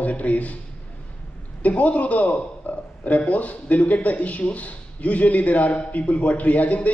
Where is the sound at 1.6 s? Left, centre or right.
Left.